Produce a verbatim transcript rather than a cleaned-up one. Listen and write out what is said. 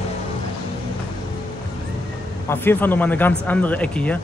Auf jeden Fall nochmal eine ganz andere Ecke hier.